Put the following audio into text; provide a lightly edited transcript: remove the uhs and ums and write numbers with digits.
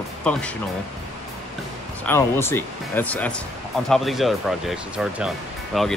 Functional. So I don't know, we'll see. That's on top of these other projects. It's hard telling, but I'll get